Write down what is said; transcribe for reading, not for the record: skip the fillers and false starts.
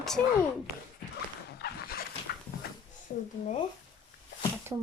Siódmy. A tu.